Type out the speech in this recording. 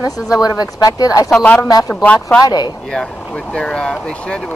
This as I would have expected. I saw a lot of them after Black Friday. Yeah, with their, they said it